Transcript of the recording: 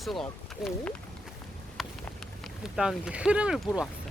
수가 없고 일단 이게 흐름을 보러 왔어요.